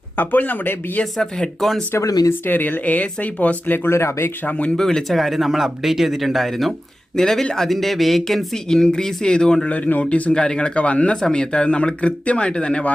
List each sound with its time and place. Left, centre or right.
0.2 s speech: left
1.2 s speech: centre
2.5 s speech: left
3.8 s speech: left
4.4 s speech: left
4.8 s speech: centre
8.7 s speech: centre
9.6 s speech: left